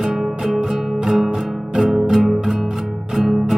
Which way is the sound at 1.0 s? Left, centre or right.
Centre.